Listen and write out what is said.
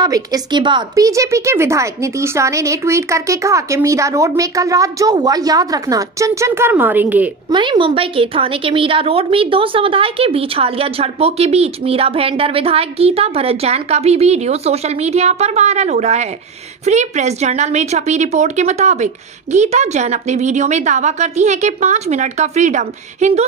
इसके बाद बीजेपी के विधायक नीतीश राणे ने ट्वीट करके कहा कि मीरा रोड में कल रात जो हुआ याद रखना, चुन चुन कर मारेंगे। वहीं मुंबई के थाने के मीरा रोड में दो समुदाय के बीच हालिया झड़पों के बीच मीरा भाईंदर विधायक गीता भरत जैन का भी video social media पर वायरल हो रहा है। Free press journal में छपी रिपोर्ट के मुताबिक गीता जैन अपने वीडियो में दावा करती हैं कि 5 मिनट का फ्रीडम हिंदू।